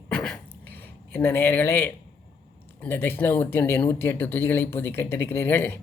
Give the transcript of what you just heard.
என்ன நேயர்களே, இந்த தட்சிணாமூர்த்தியினுடைய 108 துதிகளை இப்போது கேட்டிருக்கிறீர்கள்.